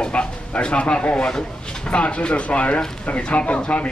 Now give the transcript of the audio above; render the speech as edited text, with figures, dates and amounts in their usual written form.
500，来300块我大只的刷啊，等于炒饭炒面。